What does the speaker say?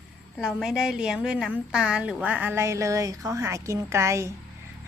เราไม่ได้เลี้ยงด้วยน้ำตาลหรือว่าอะไรเลย เขาหากินไกล